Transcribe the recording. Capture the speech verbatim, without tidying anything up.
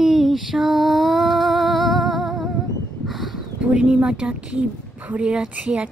পূর্ণিমাটা কি ভরে আছে।